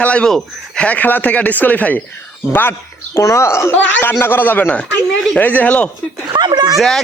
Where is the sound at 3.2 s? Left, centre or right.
Left; by 5.9 s centre.